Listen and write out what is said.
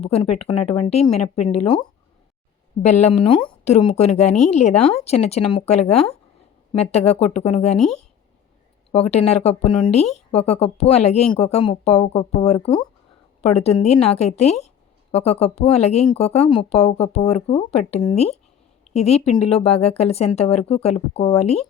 రుబ్బుకొని పెట్టుకున్నటువంటి మినప్పిండిలో బెల్లంను తురుముకొని కానీ లేదా చిన్న చిన్న ముక్కలుగా మెత్తగా కొట్టుకొని కానీ 1.5 కప్పు నుండి 1 కప్పు అలాగే ఇంకొక 3/4 కప్పు వరకు పడుతుంది. నాకైతే 1 కప్పు అలాగే ఇంకొక 3/4 కప్పు వరకు పట్టింది. ఇది పిండిలో బాగా కలిసేంత వరకు కలుపుకోవాలి.